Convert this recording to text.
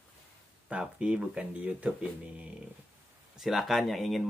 Tapi bukan di YouTube ini. Silakan yang ingin.